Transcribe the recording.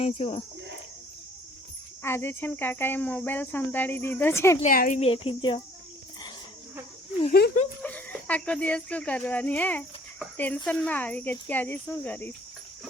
જુઓ, આજે છે ને કાકાએ મોબાઈલ સંતાડી દીધો છે એટલે આવી બેઠી જો. આખો દિવસ શું કરવાની હે? ટેન્શનમાં આવી ગઈ કે આજે શું કરીશ.